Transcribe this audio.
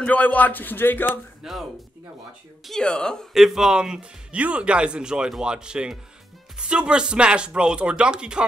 Enjoy watching, Jacob? No. You think I watch you? Yeah. If you guys enjoyed watching Super Smash Bros. Or Donkey Kong